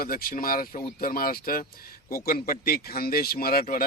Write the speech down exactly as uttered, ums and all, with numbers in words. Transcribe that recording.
दक्षिण महाराष्ट्र, उत्तर महाराष्ट्र, कोकणपट्टी, खानदेश, मराठवाडा.